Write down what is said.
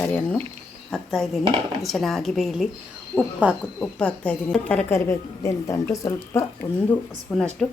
ತರಕಾರಿಯನ್ನು ಹಾಕ್ತಾಯಿದ್ದೀನಿ. ಇದು ಚೆನ್ನಾಗಿ ಬೇಯಲಿ. ಉಪ್ಪು ಹಾಕ್ತಾಯಿದ್ದೀನಿ. ತರಕಾರಿ ಎಂತ ಉಂಟು ಸ್ವಲ್ಪ ಒಂದು ಸ್ಪೂನಷ್ಟು.